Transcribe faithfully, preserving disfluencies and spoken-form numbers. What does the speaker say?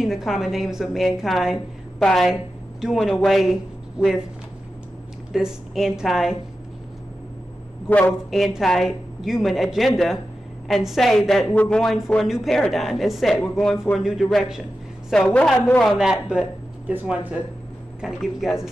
The common names of mankind by doing away with this anti-growth, anti-human agenda, and say that we're going for a new paradigm. As said, we're going for a new direction. So we'll have more on that, but just wanted to kind of give you guys a